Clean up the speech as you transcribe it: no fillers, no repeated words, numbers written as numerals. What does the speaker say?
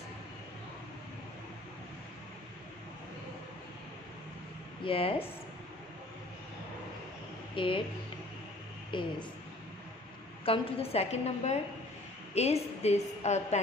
Yes, it is. Come to the second number. Is this a